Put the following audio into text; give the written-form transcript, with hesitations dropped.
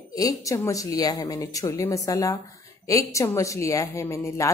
1 चम्मच लिया है मैंने छोले मसाला, 1 चम्मच लिया है मैंने लाल।